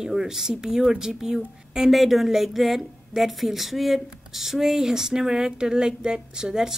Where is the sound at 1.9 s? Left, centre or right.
Centre.